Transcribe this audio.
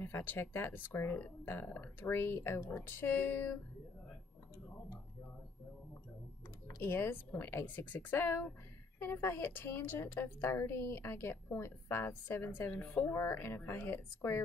If I check that, the square root of 3 over 2 is 0.8660. And if I hit tangent of 30, I get 0.5774. And if I hit square